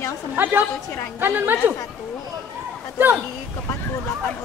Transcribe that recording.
Yang semua Hadap satu Ciranjang kanan maju. Satu lagi ke 48.